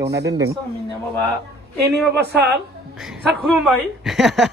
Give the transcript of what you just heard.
एवना दोनदों। चावमिना माबा एनि माबा सार खुलुमबाय।